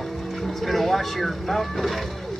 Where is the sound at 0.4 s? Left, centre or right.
Centre.